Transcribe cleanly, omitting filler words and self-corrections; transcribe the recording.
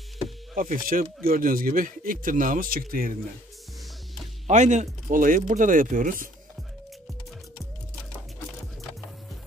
Hafifçe gördüğünüz gibi ilk tırnağımız çıktı yerinden. Aynı olayı burada da yapıyoruz.